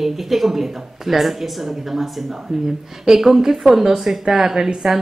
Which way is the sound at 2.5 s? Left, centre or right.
Right.